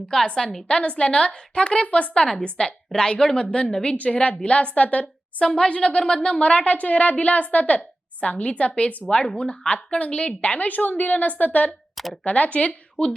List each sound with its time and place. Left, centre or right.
0.3 s a woman's voice: centre
0.7 s a woman's voice: left
2.2 s a woman's voice: centre
3.9 s a woman's voice: left
10.4 s a woman's voice: left
11.9 s speech: centre
12.2 s a woman's voice: left